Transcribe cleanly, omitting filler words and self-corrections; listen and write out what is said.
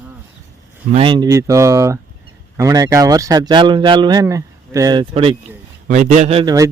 માંડવી તો હમણાં કા વરસાદ ચાલુ ને ચાલુ છે ને, તે થોડીક વૈદ્ય છે.